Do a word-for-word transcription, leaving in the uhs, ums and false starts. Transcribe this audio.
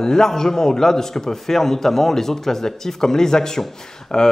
Largement au-delà de ce que peuvent faire notamment les autres classes d'actifs comme les actions. Euh,